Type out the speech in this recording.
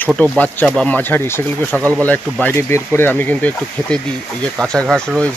ছোট বাচ্চা বা মাঝারি, সেগুলোকে সকালবেলা একটু বাইরে বের করে আমি কিন্তু একটু খেতে দিই। এই যে কাঁচা ঘাস রয়েছে।